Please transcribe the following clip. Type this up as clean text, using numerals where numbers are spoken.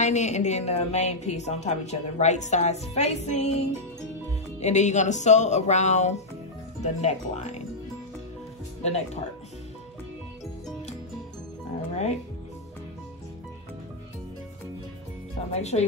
Lining and then the main piece on top of each other, right size facing, and then you're gonna sew around the neckline, the neck part. All right, so make sure you